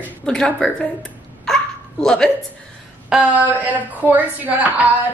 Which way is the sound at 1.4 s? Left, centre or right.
Centre.